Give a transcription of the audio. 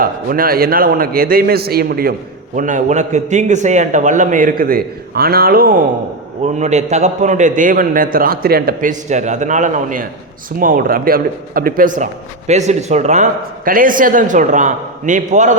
என்னால் உனக்கு எதையுமே செய்ய முடியும், உனக்கு தீங்கு செய்ய என்கிட்ட வல்லமை இருக்குது. ஆனாலும் உன்னுடைய தகப்பனுடைய தேவன் நேற்று ராத்திரி என்கிட்ட பேசிட்டார், அதனால் நான் உன்னைய சும்மா விடுறேன். அப்படி அப்படி அப்படி பேசுகிறான். பேசிட்டு சொல்கிறான், கடைசியாக தான் சொல்கிறான், நீ போகிறத.